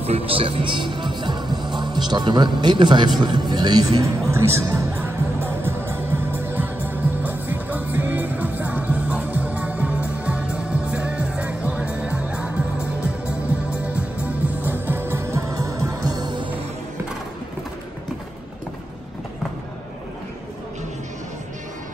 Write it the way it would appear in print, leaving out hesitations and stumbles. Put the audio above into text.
Set. Startnummer 51, Levi Driessen.